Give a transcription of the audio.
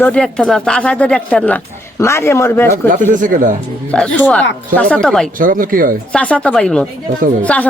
ধরে একটা না, চাষাই ধরে একটা না, মারিয়ে মোর বেশ। লাথি দিয়েছে কেডা? সোয়াগ চাচা তো ভাই। সোহাগ আপনার কি হয়? চাচা তো ভাই মোর। চাচা ভাই। চাচা।